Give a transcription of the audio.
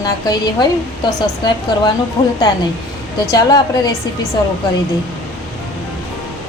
ના કરી હોય તો સબસ્ક્રાઈબ કરવાનું ભૂલતા નહીં. તો ચાલો, આપણે રેસીપી શરૂ કરી દઈએ.